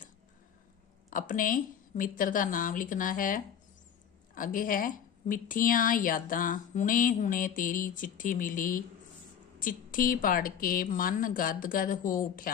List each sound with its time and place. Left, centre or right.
1.1 s a woman's voice: left